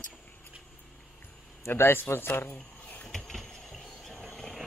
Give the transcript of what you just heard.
Ada sponsor.